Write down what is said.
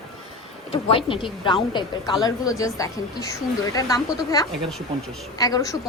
এটা হোয়াইট না, ঠিক ব্রাউন টাইপের। কালারগুলো জাস্ট দেখেন কি সুন্দর। এটার দাম কত ভাইয়া? 1150। 1150।